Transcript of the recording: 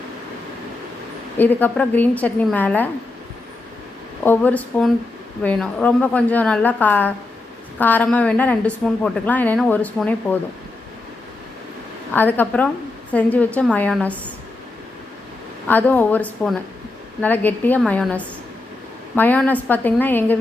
இதுக்கப்புறம் க்ரீன் சட்னி மேலே ஒவ்வொரு ஸ்பூன் வேணும். ரொம்ப கொஞ்சம் நல்லா காரமாக வேணால் 2 ஸ்பூன் போட்டுக்கலாம், இல்லைன்னா ஒரு ஸ்பூனே போதும். அதுக்கப்புறம் செஞ்சு வச்ச மயோனஸ், அதுவும் ஒவ்வொரு ஸ்பூனு, நல்லா கெட்டியாக மயோனஸ். மயோனஸ் பார்த்திங்கன்னா எங்கள்